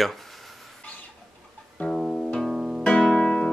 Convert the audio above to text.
Go.